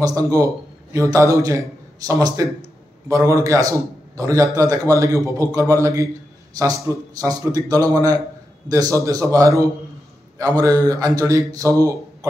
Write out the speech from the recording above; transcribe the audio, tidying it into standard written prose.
ସମସ୍ତଙ୍କୁ ନ୍ୟୋତା ଦଉଛେଁ, ସମସ୍ତେ ବରଗଡ଼କେ ଆସୁନ୍ ଧନୁଯାତ୍ରା ଦେଖବାର୍ ଲାଗି, ଉପଭୋଗ କରବାର୍ ଲାଗି। ସାଂସ୍କୃତିକ ଦଳମାନେ ଦେଶ ଦେଶ ବାହାରୁ, ଆମର ଆଞ୍ଚଳିକ ସବୁ।